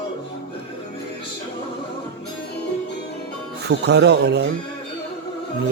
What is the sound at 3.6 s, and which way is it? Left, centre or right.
Speech, right.